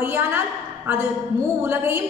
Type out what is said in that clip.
பொய்யானால் அது மூ உலகையும்.